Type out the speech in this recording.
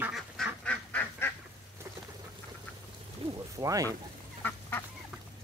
Ooh, we're flying.